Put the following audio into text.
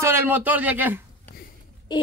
Sobre el motor de aquel.